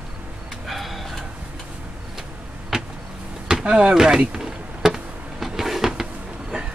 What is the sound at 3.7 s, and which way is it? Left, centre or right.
Speech, right.